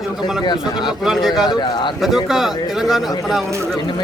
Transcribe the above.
మన విశ్వకర్మ కులానికే కాదు, ప్రతి ఒక్క తెలంగాణ మన.